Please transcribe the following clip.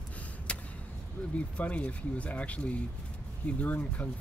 It would be funny if he was actually, he learned Kung